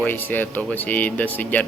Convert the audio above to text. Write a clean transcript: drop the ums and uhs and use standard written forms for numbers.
હોય છે, તો પછી 10-11.